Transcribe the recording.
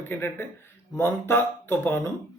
ఏంటంటే మొంథా తుఫాను.